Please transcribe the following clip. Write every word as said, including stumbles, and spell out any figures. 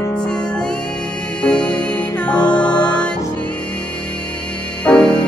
To lean on Jesus.